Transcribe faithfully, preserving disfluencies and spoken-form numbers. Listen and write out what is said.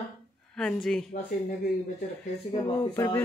हाँ जी। बस इन्ने के विच रखे सीगे, बाकी। ऊपर भी।